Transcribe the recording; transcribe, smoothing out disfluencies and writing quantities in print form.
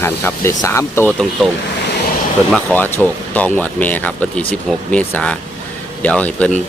หันครับได้3โตวตรงๆ เพิ่นมาขอโชคต่องวดแม่ครับวันที่16 เมษา เดี๋ยวให้เพิ่น